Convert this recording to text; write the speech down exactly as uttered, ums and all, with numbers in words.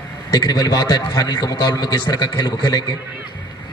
देखने वाली बात है फाइनल के मुकाबले में किस तरह का खेल को खेलेंगे।